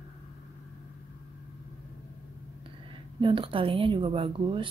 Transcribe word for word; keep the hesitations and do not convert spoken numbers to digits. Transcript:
Ini untuk talinya juga bagus.